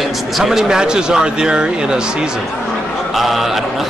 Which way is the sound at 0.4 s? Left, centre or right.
Centre.